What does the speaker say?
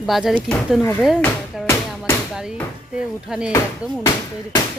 বাজারে কীর্তন হবে, যার কারণে আমাদের বাড়িতে উঠানে একদম উনুন তৈরি করছে।